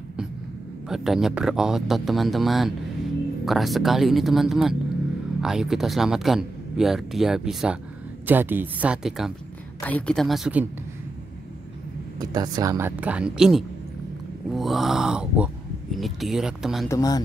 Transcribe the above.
Badannya berotot teman-teman. Keras sekali ini teman-teman. Ayo kita selamatkan biar dia bisa jadi sate kambing. Ayo kita masukin. Kita selamatkan ini. Wow, ini T-Rex teman-teman.